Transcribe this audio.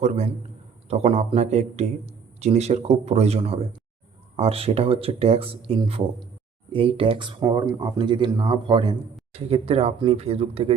করবেন, তখন আপনাকে একটি জিনিসের খুব প্রয়োজন হবে, আর সেটা হচ্ছে ট্যাক্স ইনফো। এই ট্যাক্স ফর্ম আপনি যদি না ভরেন, সেক্ষেত্রে আপনি ফেসবুক থেকে।